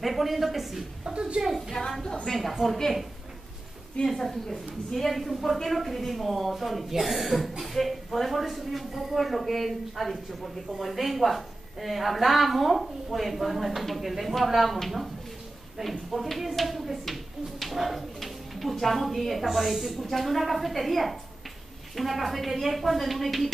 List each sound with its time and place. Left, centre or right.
0.0 s speech: centre
1.1 s a woman's voice: right
1.7 s a woman's voice: centre
4.0 s a woman's voice: left
4.3 s speech: centre